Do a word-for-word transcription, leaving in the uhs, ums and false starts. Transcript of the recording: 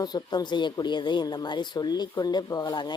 சுத்தம் செய்யக்கூடியது, இந்த மாதிரி சொல்லிக்கொண்டே போகலாங்க.